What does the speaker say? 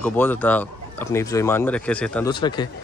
को बहुत ज़्यादा अपनी हिफ्ज़ ईमान में रखे, सेहत तंदुरुस्त रखे।